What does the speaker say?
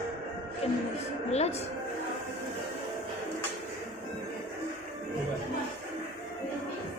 କେମିତି ଭଲ ଅଛି?